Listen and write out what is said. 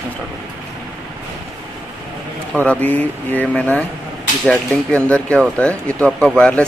Start हो गई। और अभी ये मैंने Z-Link के अंदर क्या होता है, ये तो आपका वायरलेस।